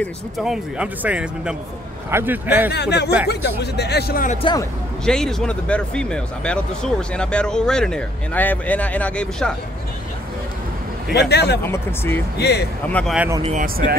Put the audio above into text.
Salute to Holmesy. I'm just saying it's been done before. I just asked for the facts. Real quick though, was it the echelon of talent? Jade is one of the better females. I battled Thesaurus and I battled Ored in there, and I gave a shot. I'm gonna concede. Yeah. I'm not gonna add no nuance to that.